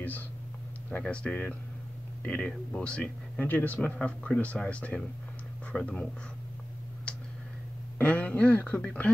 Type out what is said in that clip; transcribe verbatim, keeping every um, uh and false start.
Like I stated, Diddy, Boosie, and Jada Smith have criticized him for the move. And yeah, it could be.